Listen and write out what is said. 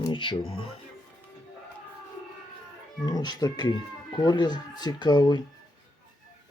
Нічого. Ну, ось такий колір цікавий.